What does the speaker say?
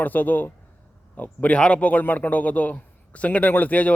ಮಾಡಿಸೋದು, ಬರೀ ಆರೋಪಗಳು ಮಾಡ್ಕೊಂಡು ಹೋಗೋದು, ಸಂಘಟನೆಗಳು ತೇಜ.